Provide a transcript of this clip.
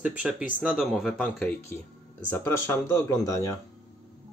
Przepis na domowe pancake'i. Zapraszam do oglądania.